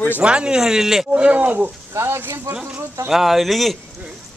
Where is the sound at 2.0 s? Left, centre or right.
Right.